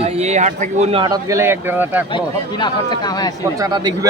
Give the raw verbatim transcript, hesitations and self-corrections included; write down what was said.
এই হাট থেকে অন্য হাটত গেলে এক দেড় হাজার টাকা খরচ। বিনা খরচা কামাই আসে। খরচাটা দেখবে।